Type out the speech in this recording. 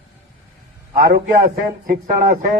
आरोग्य असेल, शिक्षण असेल.